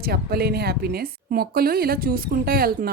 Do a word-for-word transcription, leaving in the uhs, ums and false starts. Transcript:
చెప్పలేని హ్యాపీనెస్. మొక్కలు ఇలా చూసుకుంటా వెళ్తున్నాం.